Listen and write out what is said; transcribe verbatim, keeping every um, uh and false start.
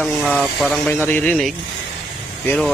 Uh, parang may naririnig. Pero